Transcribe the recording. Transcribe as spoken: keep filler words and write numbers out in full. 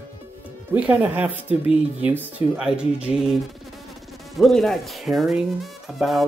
We kind of have to be used to I G G really not caring about